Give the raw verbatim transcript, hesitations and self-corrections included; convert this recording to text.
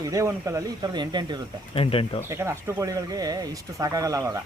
ಇದೇ ಒಂದು ಕಲ್ಲಲ್ಲಿ ಈ ಥರದ ಎಂಟೆಂಟು ಇರುತ್ತೆ. ಎಂಟೆಂಟು. ಯಾಕಂದ್ರೆ ಅಷ್ಟು ಕೋಳಿಗಳಿಗೆ ಇಷ್ಟು ಸಾಕಾಗಲ್ಲ ಅವಾಗ.